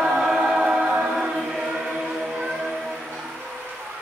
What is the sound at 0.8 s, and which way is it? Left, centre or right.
Chant, centre.